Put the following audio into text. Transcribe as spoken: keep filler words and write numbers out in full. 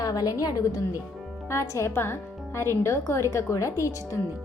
కావాలని అడుగుతుంది. ఆ చేప ఆ రెండో కోరిక కూడా తీర్చుతుంది.